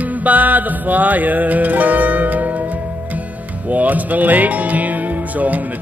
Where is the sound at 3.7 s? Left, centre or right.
Right.